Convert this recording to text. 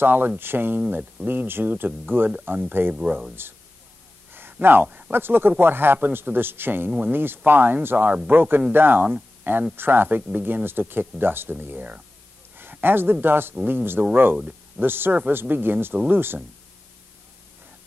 Solid chain that leads you to good unpaved roads. Now, let's look at what happens to this chain when these fines are broken down and traffic begins to kick dust in the air. As the dust leaves the road, the surface begins to loosen.